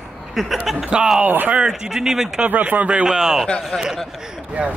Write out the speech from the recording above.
Oh, Hurt, you didn't even cover up for him very well. Yeah.